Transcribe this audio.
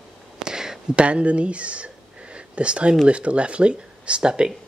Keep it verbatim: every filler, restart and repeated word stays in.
Bend the knees. This time lift the left leg, stepping.